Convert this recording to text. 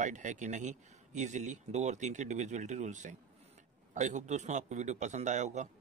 है कि नहीं, ईजिली 2 और 3 की डिविजिबिलिटी रूल से। I hope दोस्तों आपको वीडियो पसंद आया होगा।